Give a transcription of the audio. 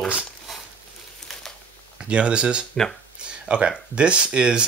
You know who this is? No. Okay. This is